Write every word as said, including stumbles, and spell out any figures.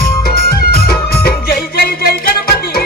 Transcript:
జై జై జై గణపతి.